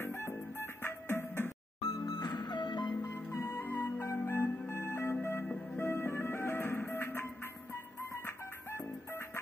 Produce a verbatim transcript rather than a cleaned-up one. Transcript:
(no speech)